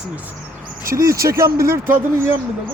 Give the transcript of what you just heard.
Çileyi çeken bilir, tadını yiyen bilir.